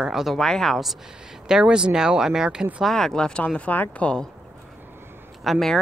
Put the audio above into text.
Of the White House, there was no American flag left on the flagpole.